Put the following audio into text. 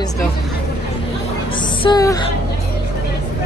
Stuff. So.